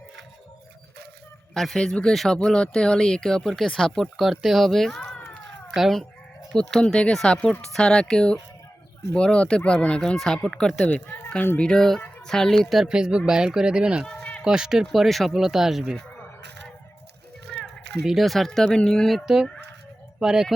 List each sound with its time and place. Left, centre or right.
1.5 s speech: centre
6.6 s speech: centre
10.8 s speech: left
11.5 s speech: centre
12.9 s speech: centre
14.8 s speech: centre
17.5 s children playing: centre
18.0 s speech: centre
19.2 s speech: centre